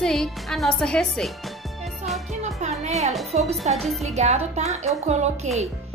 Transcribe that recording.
Aí a nossa receita. Pessoal, aqui na panela o fogo está desligado, tá? Eu coloquei